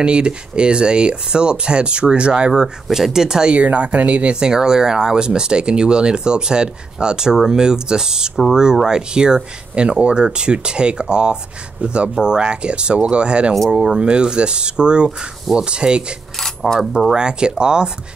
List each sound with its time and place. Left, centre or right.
0.0 s speech: right
2.5 s speech: centre
3.5 s speech: right
4.4 s speech: centre
16.3 s coin: centre
17.1 s speech: right